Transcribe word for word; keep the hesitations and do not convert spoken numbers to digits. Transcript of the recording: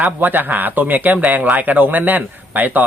ครับว่าจะหาตัวเมียแก้มแดงลายกระโดงแน่นๆ ไปต่อ